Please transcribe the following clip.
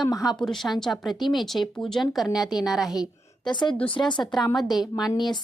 महापुरुषांच्या प्रतिमेचे पूजन करण्यात येणार आहे. तसेच दुसऱ्या सत्रामध्ये माननीय.